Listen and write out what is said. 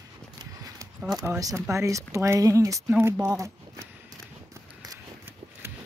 Uh-oh, somebody's playing snowball.